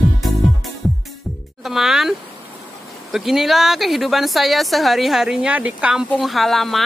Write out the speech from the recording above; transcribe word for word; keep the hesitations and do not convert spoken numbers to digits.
Teman, beginilah kehidupan saya sehari-harinya di kampung halaman.